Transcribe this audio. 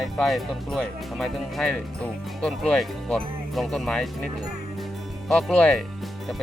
ใกล้ต้นกล้วยทำไมต้องให้ปลูกต้นกล้วยก่อนลงต้นไม้ชนิดอื่น เพราะกล้วยจะเป็น